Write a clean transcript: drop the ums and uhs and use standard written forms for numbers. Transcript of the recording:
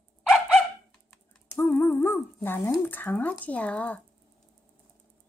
멍멍멍, 나는 강아지야.